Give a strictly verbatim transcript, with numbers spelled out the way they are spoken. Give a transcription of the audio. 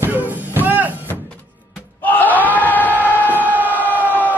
One.